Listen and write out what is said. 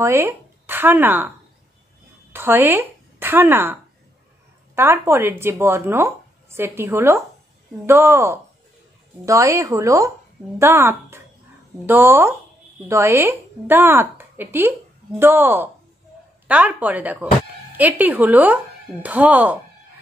থয়ে থানা, থয়ে থানা। তারপরের যে বর্ণ সেটি হলো দ। দয়ে হলো দাঁত, দ, দয়ে দাঁত, এটি দ। তারপরে দেখো এটি হলো ধ।